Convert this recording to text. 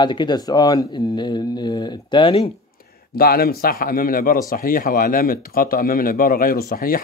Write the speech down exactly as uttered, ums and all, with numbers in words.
بعد كده السؤال الثاني، ضع علامة صح أمام العبارة الصحيحة وعلامة خطأ أمام العبارة غير الصحيحة.